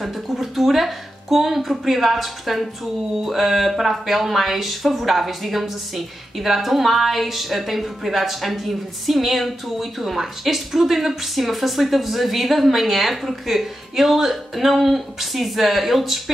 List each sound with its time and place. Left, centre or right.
0.0 s speech: centre